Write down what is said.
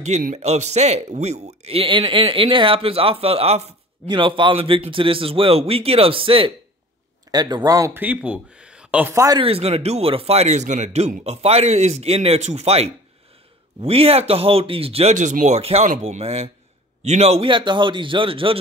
Getting upset. And it happens. I've fallen victim to this as well. We get upset at the wrong people. A fighter is going to do what a fighter is going to do. A fighter is in there to fight. We have to hold these judges more accountable, man. You know, we have to hold these judges.